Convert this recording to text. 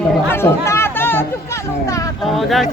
ตะวันตกนะครับ อ๋อได้.